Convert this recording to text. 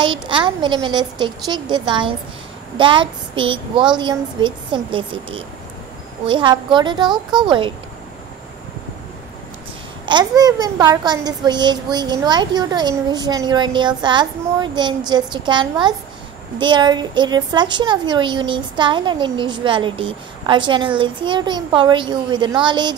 And minimalistic chic designs that speak volumes with simplicity. We have got it all covered. As we embark on this voyage, we invite you to envision your nails as more than just a canvas. They are a reflection of your unique style and individuality. Our channel is here to empower you with the knowledge.